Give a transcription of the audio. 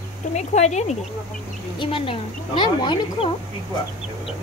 তুমি খুৱাই দিয়া নেকি? ইমান ডাঙৰ নাই, মই নোখোৱাওঁ।